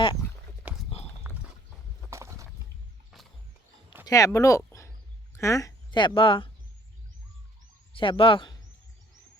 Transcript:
แซ่บบ่ลูก ฮะแซ่บบ่ แซ่บบ่?